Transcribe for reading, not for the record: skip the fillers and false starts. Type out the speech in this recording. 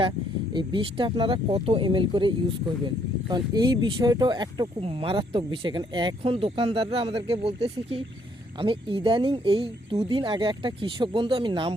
এই বিষটা আপনারা কত ml করে ইউজ করবেন, কারণ এই বিষয়টাও একটা খুব মারাত্মক বিষয়। কারণ এখন দোকানদাররা আমাদেরকে বলতেছে কি, আমি ইদানিং এই দুদিন আগে একটা কৃষক বন্ধু, আমি নাম